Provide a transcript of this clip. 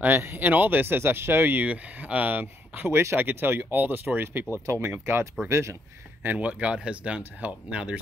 In all this, as I show you, I wish I could tell you all the stories people have told me of God's provision and what God has done to help. Now, there's